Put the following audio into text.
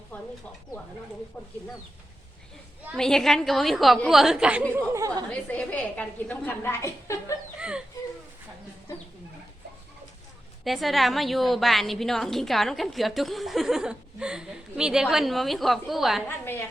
ค่อยมีครอบครัวเนาะ บ่มีคนกินนำ แม่ยายคันก็บ่มีครอบครัวคือกัน มีครอบครัวเลยเซเพกันกินนำกันได้ แต่สาวดามาอยู่บ้านนี่พี่น้องกินข้าวนำกันเกือบทุกมื้อ มีแต่คนบ่มีครอบครัว ท่านแม่